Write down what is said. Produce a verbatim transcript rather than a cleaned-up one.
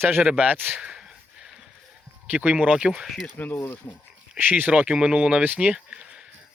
Це жеребець. Скільки йому років? Шість минуло весну. Шість років минуло навесні.